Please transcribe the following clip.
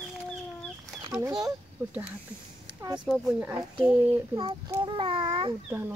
Udah habis. Terus mau punya adik, bilang udah.